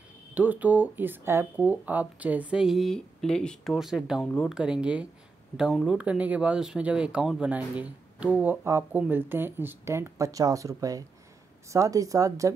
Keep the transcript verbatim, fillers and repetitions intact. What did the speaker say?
दोस्तों, इस ऐप को आप जैसे ही प्ले स्टोर से डाउनलोड करेंगे, डाउनलोड करने के बाद उसमें जब अकाउंट बनाएंगे तो वो आपको मिलते हैं इंस्टेंट पचास रुपये। साथ ही साथ जब।